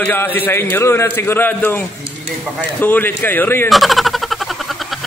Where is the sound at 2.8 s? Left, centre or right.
Left.